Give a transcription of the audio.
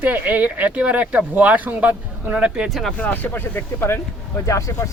এই একেবারে একটা ভুয়া সংবাদ ওনারা পেয়েছেন। আপনারা আশেপাশে দেখতে পারেন, ওই যে আশেপাশে।